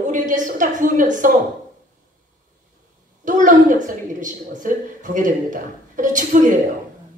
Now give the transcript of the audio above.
우리에게 쏟아 부으면서 놀라운 역사를 이루시는 것을 보게 됩니다. 아주 축복이에요.